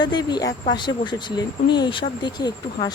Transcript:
দেবী এক পাশে বসেছিলেন, উনি এইসব দেখে একটু।